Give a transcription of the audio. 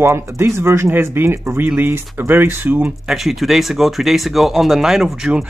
This version has been released very soon, actually 2 days ago, 3 days ago, on the 9th of June.